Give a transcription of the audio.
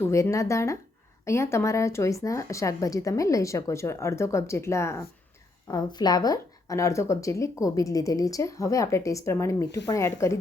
તુવેરના દાણા. અહીંયા તમારા ચોઈસના શાકભાજી તમે લઈ શકો છો. અડધો કપ જેટલા ફ્લાવર અને અડધો કપ જેટલી કોબીજ લીધેલી છે. હવે આપણે ટેસ્ટ પ્રમાણે મીઠું પણ એડ કરી.